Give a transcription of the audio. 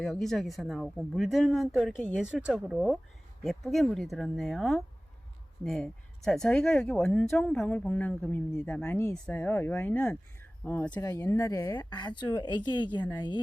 여기저기서 나오고 물들면 또 이렇게 예술적으로 예쁘게 물이 들었네요. 네, 자, 저희가 여기 원종 방울복랑금입니다. 많이 있어요. 이 아이는 제가 옛날에 아주 애기애기 한 아이.